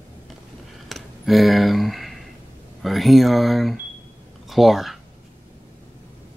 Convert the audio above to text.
And a Heon Clar.